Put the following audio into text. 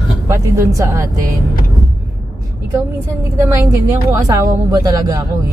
Pati dun sa atin. Ikaw minsan hindi kita maintindihan kung asawa mo ba talaga ako eh.